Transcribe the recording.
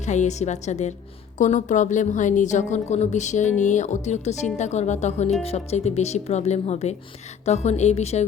খাইয়েছি বাচ্চাদের, কোনো প্রবলেম হয়নি। যখন কোনো বিষয় নিয়ে অতিরিক্ত চিন্তা করবা তখনই সবচাইতে বেশি প্রবলেম হবে, তখন এই বিষয়।